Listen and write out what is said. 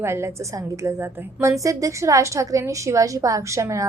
वाढल्याचं सांगितलं जात आहे. मनसे अध्यक्ष राज ठाकरे यांनी शिवाजी पार्कच्या मेळाव्यात.